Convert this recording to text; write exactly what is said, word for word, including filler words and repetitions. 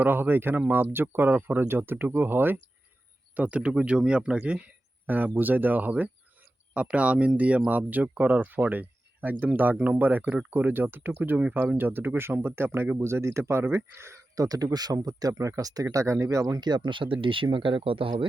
করা হবে। এখানে মাপজোক করার পরে যতটুকু হয় ততটুকু জমি আপনাকে বুঝাই দেওয়া হবে। আপনি আমিন দিয়ে মাপজোক করার পরে একদম দাগ নম্বর অ্যাকুরেট করে যতটুকু জমি পাবেন, যতটুকু সম্পত্তি আপনাকে বুঝাই দিতে পারবে, ততটুকু সম্পত্তি আপনার কাছ থেকে টাকা নেবে এবং কি আপনার সাথে ডিসি আকারে কথা হবে।